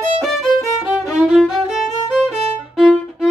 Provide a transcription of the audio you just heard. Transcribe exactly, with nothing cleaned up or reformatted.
(no speech)